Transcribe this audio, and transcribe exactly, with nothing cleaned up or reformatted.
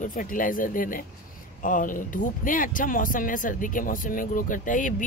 Fertiliser दे दें और धूप दें। अच्छा मौसम है, सर्दी के मौसम में ग्रो करता है ये।